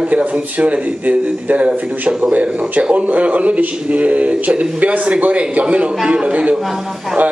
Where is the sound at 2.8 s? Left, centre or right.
Right.